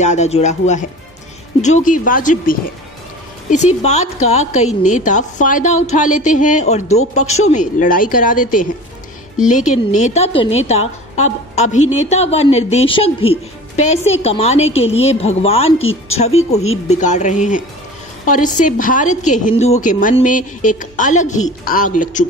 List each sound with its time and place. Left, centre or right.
0.0 s a woman's voice: centre